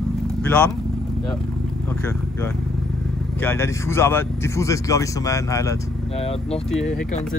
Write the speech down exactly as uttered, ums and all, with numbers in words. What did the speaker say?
Will haben? Ja. Okay, geil. Geil, der Diffuser, aber Diffuser ist, glaube ich, so mein Highlight. Ja, ja, noch die Heckansätze.